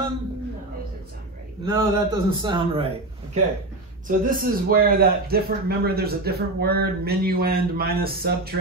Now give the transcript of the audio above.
No, that doesn't sound right. No, that doesn't sound right. Okay, so this is where that different, remember there's a different word, minuend minus